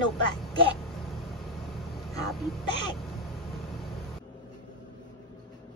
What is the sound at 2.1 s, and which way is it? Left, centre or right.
Throat clearing, centre.